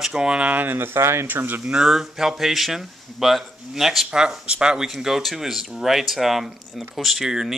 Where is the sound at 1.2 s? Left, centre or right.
Right.